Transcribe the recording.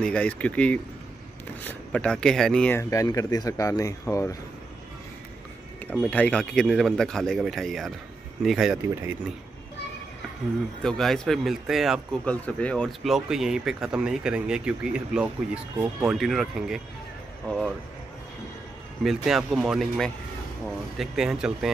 नहीं गाइस, क्योंकि पटाखे है नहीं है, बैन कर दी सरकार ने। और क्या मिठाई खा के कितने से बंदा खा लेगा मिठाई यार, नहीं खाई जाती मिठाई इतनी। तो गाइस फिर मिलते हैं आपको कल सुबह, और इस ब्लॉग को यहीं पे ख़त्म नहीं करेंगे क्योंकि इस ब्लॉग को इसको कंटिन्यू रखेंगे। और मिलते हैं आपको मॉर्निंग में, और देखते हैं, चलते हैं।